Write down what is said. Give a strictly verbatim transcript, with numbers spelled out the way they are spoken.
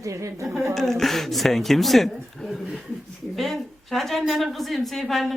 Sen kimsin? Ben Raci annenin kızıyım, Seyfi Ali'nin.